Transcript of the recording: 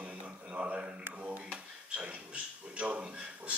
In All-Ireland Camogie title with Dublin. But